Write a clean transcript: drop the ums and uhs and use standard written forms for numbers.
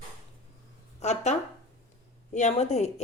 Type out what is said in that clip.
आता यामध्ये.